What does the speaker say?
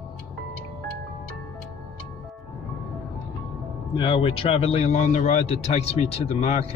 Now we're travelling along the road that takes me to the market.